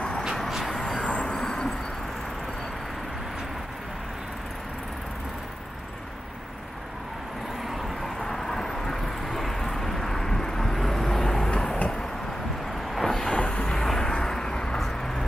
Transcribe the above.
(no speech)